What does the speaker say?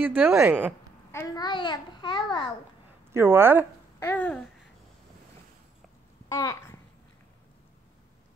You doing? I'm on a pillow. You're what?